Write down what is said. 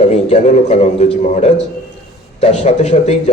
স্বামী জ্ঞানালোকানন্দজি মহারাজ। তার সাথে সাথেই।